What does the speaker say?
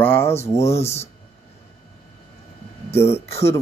Ras was could have